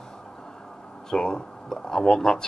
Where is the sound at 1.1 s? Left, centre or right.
Centre.